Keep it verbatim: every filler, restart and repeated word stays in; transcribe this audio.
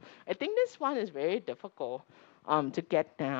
I think this one is very difficult um, to get now.